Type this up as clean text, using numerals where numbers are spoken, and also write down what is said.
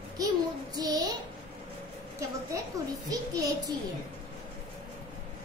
कि मुझे क्या बोलते हैं, थोड़ी सी क्ले चाहिए।